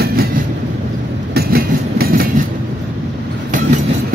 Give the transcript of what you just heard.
(no speech)